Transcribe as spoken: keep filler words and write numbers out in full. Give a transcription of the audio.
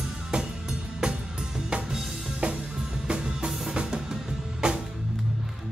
(no speech)